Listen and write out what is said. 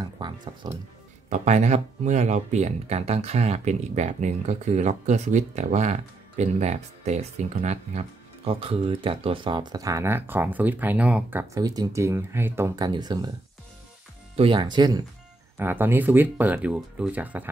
ความสับสน ต่อไปนะครับ เมื่อเราเปลี่ยนการตั้งค่าเป็นอีกแบบหนึ่งก็คือ Rocker Switch แต่ว่าเป็นแบบ State Synchronous นะครับ ก็คือจะตรวจสอบสถานะของสวิตช์ภายนอกกับสวิตช์จริง ๆ ให้ตรงกันอยู่เสมอ ตัวอย่างเช่น ตอนนี้สวิตช์เปิดอยู่ดูจากสถา